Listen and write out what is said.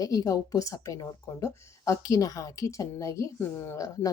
ಈಗ ಉಪ್ಪು ಸಪ್ಪೆ ನೋಡಿಕೊಂಡು ಅಕ್ಕಿನ ಹಾಕಿ ಚೆನ್ನಾಗಿ.